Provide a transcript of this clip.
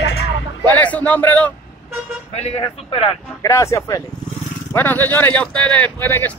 ¿Cuál es su nombre, don? Félix de Jesús Peralta. Gracias, Félix. Bueno, señores, ya ustedes pueden escuchar.